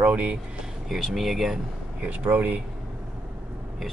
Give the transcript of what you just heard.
Brody. Here's me again. Here's Brody. Here's